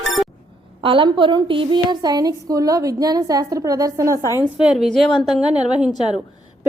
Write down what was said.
Alampuram TBR Sainik స్కూల్లో విజ్ఞాన శాస్త్ర ప్రదర్శన సైన్స్ ఫేర్ విజయవంతంగా నిర్వహించారు.